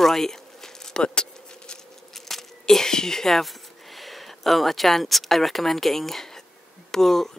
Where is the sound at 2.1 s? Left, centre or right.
Centre.